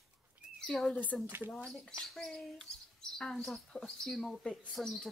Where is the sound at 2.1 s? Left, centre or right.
Centre.